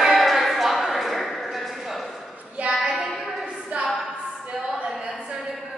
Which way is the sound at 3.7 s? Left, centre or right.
Right.